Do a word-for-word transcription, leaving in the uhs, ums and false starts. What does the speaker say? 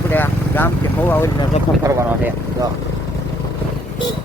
આપણે ગામથી મહુવા સુધીનો સફર કરવાનો છે. જો.